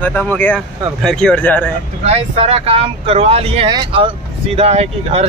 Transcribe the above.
खत्म हो गया, अब घर की ओर जा रहे हैं। तो गाइस सारा काम करवा लिए हैं और सीधा है कि घर।